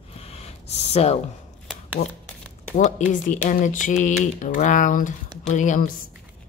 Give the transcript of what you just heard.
So, what is the energy around William's?